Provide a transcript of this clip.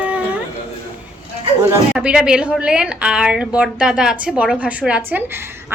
ভাবিরা বের হলেন, আর বড়দাদা আছে, বড় ভাসুর আছেন।